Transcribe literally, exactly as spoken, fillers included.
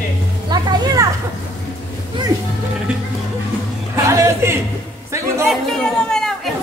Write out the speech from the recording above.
La caída. Dale, sí. Segundo. Es que yo no me la...